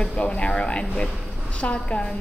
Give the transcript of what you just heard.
With bow and arrow and with shotguns.